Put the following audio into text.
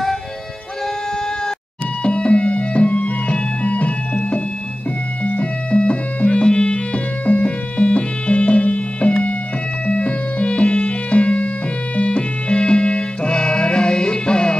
तराई।